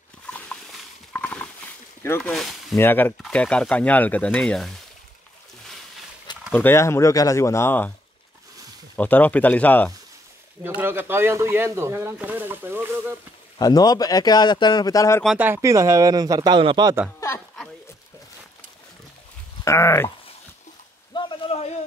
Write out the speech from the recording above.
Creo que... Mira qué carcañal que tenía. Porque ella se murió, que es la ciguanaba. O estar hospitalizada. Yo creo que todavía ando huyendo. Esa gran carrera que pegó, creo que... Ah, no, es que ya está en el hospital a ver cuántas espinas se haber ensartado en la pata. Ay. No, no los ayudo.